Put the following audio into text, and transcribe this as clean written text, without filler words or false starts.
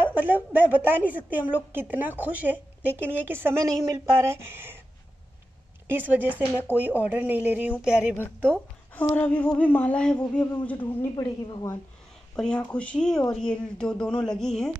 मतलब मैं बता नहीं सकती हम लोग कितना खुश हैं, लेकिन ये कि समय नहीं मिल पा रहा है, इस वजह से मैं कोई ऑर्डर नहीं ले रही हूँ प्यारे भक्तों। और अभी वो भी माला है, वो भी अभी मुझे ढूंढनी पड़ेगी भगवान। और यहाँ खुशी और ये जो दोनों लगी हैं।